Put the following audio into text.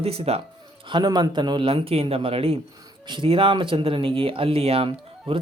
ಹನುಮಂತನು ಲಂಕೆಯಿಂದ ಮರಳಿ ಶ್ರೀರಾಮಚಂದ್ರನಿಗೆ ಅಲ್ಲಿಯ.